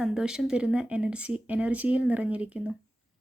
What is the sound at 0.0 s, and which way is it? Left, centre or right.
Speech, centre.